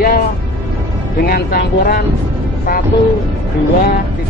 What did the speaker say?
Dengan campuran 1, 2,